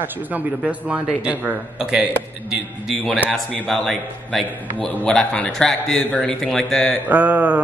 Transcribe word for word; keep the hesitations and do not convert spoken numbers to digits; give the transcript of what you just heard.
Got you. It's gonna be the best blind date ever. Okay. Do, do you want to ask me about like like wh- what I find attractive or anything like that? Uh.